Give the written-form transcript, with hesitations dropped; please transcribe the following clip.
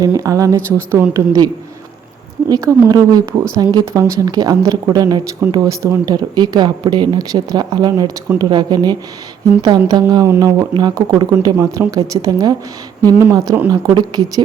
అలానే చూస్తూ ఉంటుంది. ఇక మరోవైపు సంగీత్ ఫంక్షన్కి అందరూ కూడా నడుచుకుంటూ వస్తూ ఉంటారు. ఇక అప్పుడే నక్షత్ర అలా నడుచుకుంటూ రాగానే, ఇంత అందంగా ఉన్నావు, నాకు కొడుకుంటే మాత్రం ఖచ్చితంగా నిన్ను మాత్రం నా కొడుక్కి ఇచ్చి.